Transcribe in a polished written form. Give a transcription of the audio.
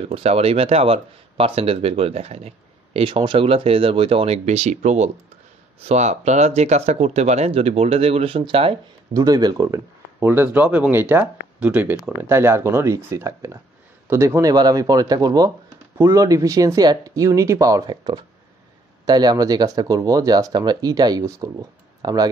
করছে, আবার এই ম্যাথে আবার পার্সেন্টেজ বের করে দেখায় নাই। এই সমস্যাগুলো সেরেজার বইতে অনেক বেশি প্রবল। সো আপনারা যে কাজটা করতে পারেন, যদি ভোল্টেজ রেগুলেশন চায় দুটোই বের করবেন, ভোল্টেজ ড্রপ এবং এইটা দুটোই বের করবেন, তাইলে আর কোনো রিস্কই থাকবে না। তো দেখুন এবার আমি পরেরটা করব, full load efficiency at unity power factor. তাইলে আমরা যে কাজটা করব, জাস্ট আমরা ইটা ইউজ করব। আমরা আগে